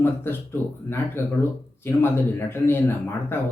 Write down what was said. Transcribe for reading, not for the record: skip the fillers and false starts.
ಮತ್ತಷ್ಟು ನಾಟಕಗಳು, ಸಿನಿಮಾದಲ್ಲಿ ನಟನೆಯನ್ನು ಮಾಡ್ತಾ.